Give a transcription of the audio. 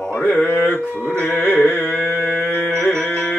れくれ。